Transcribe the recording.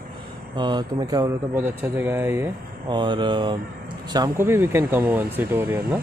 तो मैं क्या बोल रहा था, बहुत अच्छा जगह है ये। और शाम को भी we can come over sit over here ना।